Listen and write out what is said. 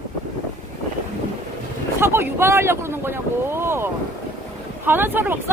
사고 유발하려고 그러는 거냐고. 가는 차를 막.